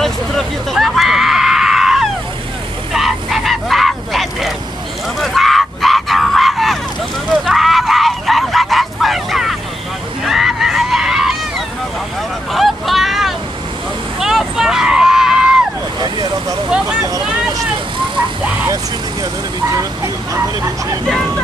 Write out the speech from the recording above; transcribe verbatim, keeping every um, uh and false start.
Trafiğe takılmış. Babam! Babam! Geliyor herhalde araba. Babam! Gel şuradan gel, öyle bir bir Antalya bir şey.